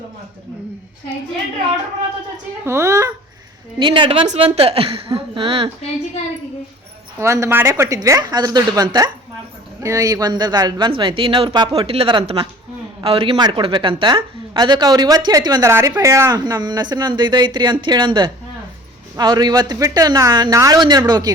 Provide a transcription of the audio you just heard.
ಹ್ಞೂ, ನಿನ್ನ ಅಡ್ವಾನ್ಸ್ ಬಂತ. ಹಾಂ, ಒಂದು ಮಾಡೇ ಕೊಟ್ಟಿದ್ವಿ, ಅದ್ರ ದುಡ್ಡು ಬಂತ. ಈಗ ಒಂದ್ರದ್ದು ಅಡ್ವಾನ್ಸ್ ಬಂತೈತಿ. ಇನ್ನೊಬ್ರು ಪಾಪ ಹೋಟೆಲ್ ಅದಾರಂತಮ್ಮ, ಅವ್ರಿಗೆ ಮಾಡ್ಕೊಡ್ಬೇಕಂತ. ಅದಕ್ಕೆ ಅವ್ರು ಇವತ್ತು ಹೇಳ್ತೀವಿ ಅಂದ್ರೆ ಆರಿಫ ಹೇಳ, ನಮ್ಮ ನಸರಿನೊಂದು ಇದು ಐತ್ರಿ ಅಂತ ಹೇಳಂದ. ಅವ್ರು ಇವತ್ತು ಬಿಟ್ಟು ನಾಳೆ ಒಂದಿನ ಬಿಡ್ಬೇಕು.